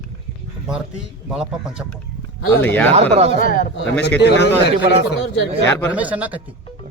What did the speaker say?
ಭಾರತಿ ಬಾಳಪ್ಪ ಪಂಚಪ್ಪ. ಅಲ್ಲ, ಯಾರ ಪರ? ರಮೇಶ್ ಕತ್ತಿ ಯಾರ ಪರ? ರಮೇಶ್ ಅಣ್ಣ ಕತ್ತಿ.